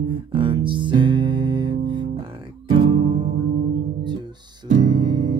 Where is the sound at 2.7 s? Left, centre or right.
Right.